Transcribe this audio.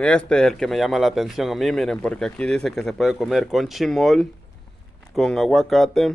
Este es el que me llama la atención a mí, miren, porque aquí dice que se puede comer con chimol, con aguacate.